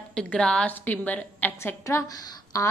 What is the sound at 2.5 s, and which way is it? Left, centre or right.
Speech, left.